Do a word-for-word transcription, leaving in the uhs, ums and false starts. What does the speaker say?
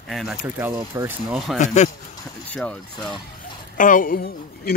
And I took that a little personal, and it showed. So, uh, you know.